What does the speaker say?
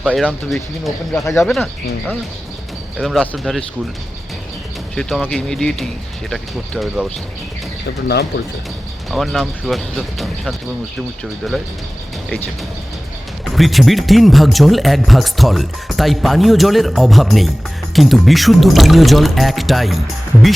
বা এরম তো বেশি দিন ওপেন রাখা যাবে না। হ্যাঁ, একদম রাস্তার ধারে স্কুল, সে তো আমাকে ইমিডিয়েটই সেটাকে করতে হবে ব্যবস্থা। আপনার নাম পরিচয়? আমার নাম শুভাশিস দত্ত, আমি শান্তিপুর মুসলিম উচ্চ বিদ্যালয় HM। পৃথিবীর তিন ভাগ জল, এক ভাগ স্থল, তাই পানীয় জলের অভাব নেই, কিন্তু বিশুদ্ধ পানীয় জল একটাই।